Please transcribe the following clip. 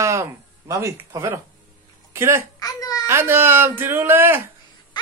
Mami, thaw ve ro. Khi le? A nuam. A nuam ti ru le.